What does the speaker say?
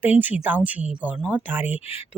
သိန်းချီသောင်းချီပေါ့နော်ဒါတွေသူ